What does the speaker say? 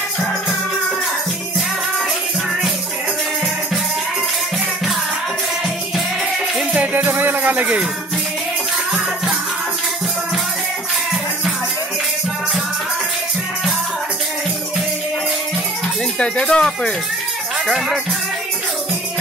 इन दे दो, ये लगा लेंगे। इन दे दो आप कैमरे।